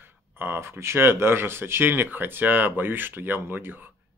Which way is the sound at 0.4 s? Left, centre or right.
Right.